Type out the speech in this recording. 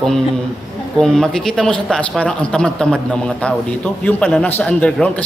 Kung makikita mo sa taas, parang ang tamad-tamad ng mga tao dito. Yung pala, nasa underground kasi.